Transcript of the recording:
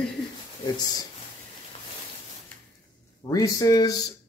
It's Reese's.